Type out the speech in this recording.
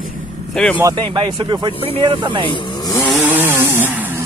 Você viu, moto tem? Aí subiu, foi de primeira também.